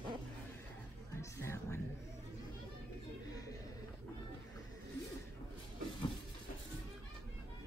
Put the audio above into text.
What's that one?